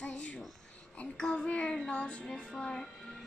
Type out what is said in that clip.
Tissue and cover your nose before.